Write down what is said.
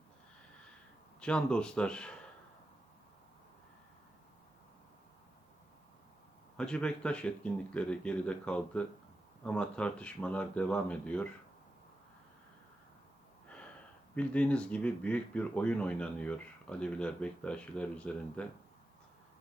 Can dostlar, Hacı Bektaş etkinlikleri geride kaldı ama tartışmalar devam ediyor. Bildiğiniz gibi büyük bir oyun oynanıyor Aleviler, Bektaşiler üzerinde.